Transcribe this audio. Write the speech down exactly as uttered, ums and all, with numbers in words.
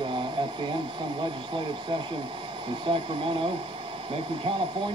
Uh, at the end of some legislative session in Sacramento, making California.